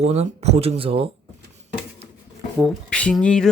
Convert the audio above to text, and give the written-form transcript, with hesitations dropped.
이거는 보증서, 뭐 비닐은.